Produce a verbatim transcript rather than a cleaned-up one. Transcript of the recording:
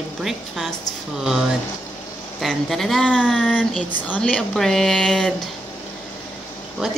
Breakfast food. Tan tan tan! It's only a bread. What